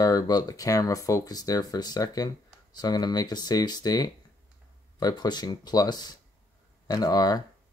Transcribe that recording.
Sorry about the camera focus there for a second. So I'm going to make a save state by pushing plus and R.